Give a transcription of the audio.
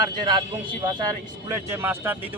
যে রাজবংশী ভাষার স্কুলের যে মাস্টার দিদি।